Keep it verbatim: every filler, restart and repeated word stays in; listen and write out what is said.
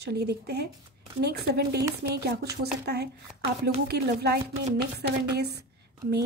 चलिए देखते हैं next seven days में क्या कुछ हो सकता है आप लोगों की लव लाइफ में। Next seven days में।